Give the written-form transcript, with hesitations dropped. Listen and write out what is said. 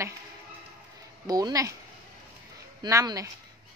4 này, 5 này.